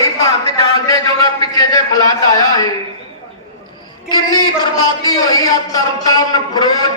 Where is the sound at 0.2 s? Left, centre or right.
Centre.